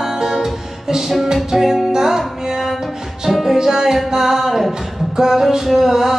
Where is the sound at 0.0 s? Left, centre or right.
Centre.